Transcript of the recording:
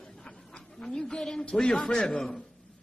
When you get into What are you afraid of?